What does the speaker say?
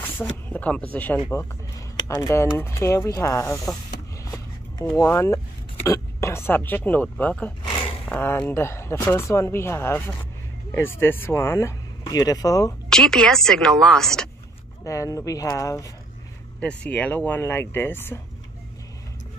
The composition book. And then here we have one subject notebook, and the first one we have is this one, beautiful. GPS signal lost. Then we have this yellow one like this.